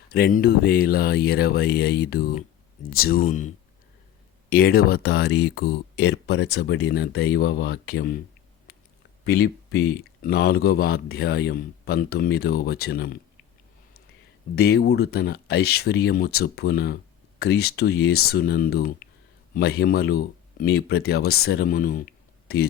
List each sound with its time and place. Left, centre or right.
0.1 s speech: left
9.2 s speech: left
14.5 s speech: left